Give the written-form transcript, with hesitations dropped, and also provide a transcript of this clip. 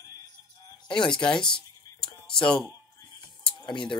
Anyways, guys, so, I mean, there